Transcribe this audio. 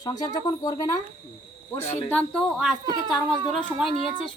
সংসার যখন করবে না, ওর সিদ্ধান্ত আজ থেকে 4 মাস ধরে সময় নিয়েছে।